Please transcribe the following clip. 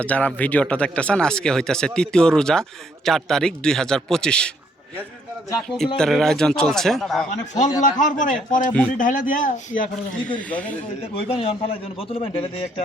যারা ভিডিওটা দেখতেছেন, আজকে হইতেছে তৃতীয় রোজা, 4 তারিখ 2025। ইফতারের আয়োজন চলছে। মানে ফলগুলা খাওয়ার পরে পরে মুড়ি ঢাইলা দিয়া ইয়া করে ওই পানি ফেলাই দেন, বোতলে পানি ঢেলে দিয়ে একটা।